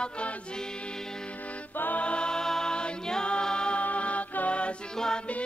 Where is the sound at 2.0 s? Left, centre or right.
Left.